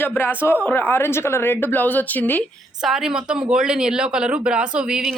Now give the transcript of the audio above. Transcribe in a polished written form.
Brasso orange colour red blouse వచ్చింది. Sorry మొత్తం golden yellow colour brasso weaving.